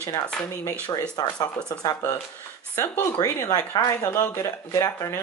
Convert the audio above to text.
Reaching out to me, make sure it starts off with some type of simple greeting like hi, hello, good afternoon.